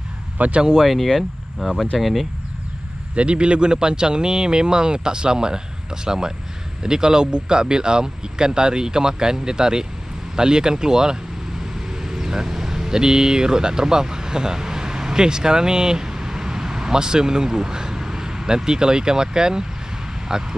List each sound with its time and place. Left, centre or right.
0.4 s speech: right
0.8 s speech: centre
3.2 s speech: right